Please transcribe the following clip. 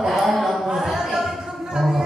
Pagkain lang. Oh.